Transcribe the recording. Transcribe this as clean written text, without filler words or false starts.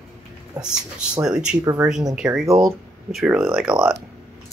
A slightly cheaper version than Kerrygold, which we really like a lot.